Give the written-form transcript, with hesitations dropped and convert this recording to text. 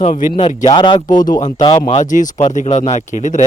Winner ಯಾರಾಗ್ಬೋದು ಅಂತ ಮಾಜಿ ಸ್ಪರ್ಧಿಗಳನ್ನ ಕೇಳಿದ್ರೆ.